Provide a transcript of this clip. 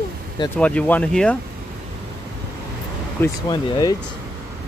That's what you want to hear. Chris 28.